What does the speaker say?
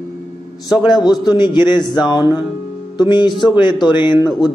सगळ्या वस्तूंनी गिरेस्त जावन तुमी सगळे तरेन.